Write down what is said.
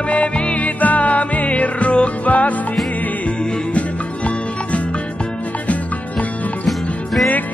Me vita mi rubasti.